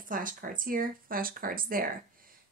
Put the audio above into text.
Flashcards here, flashcards there.